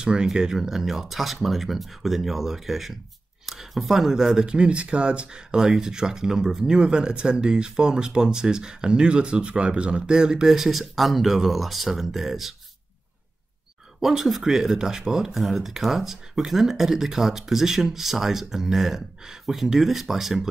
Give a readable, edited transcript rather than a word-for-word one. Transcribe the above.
Customer engagement and your task management within your location. And finally there, the community cards allow you to track the number of new event attendees, form responses and newsletter subscribers on a daily basis and over the last 7 days. Once we've created a dashboard and added the cards, we can then edit the card's position, size and name. We can do this by simply